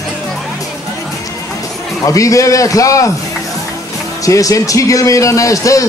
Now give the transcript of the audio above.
Og vi er ved at være klar til at sende 10 km afsted.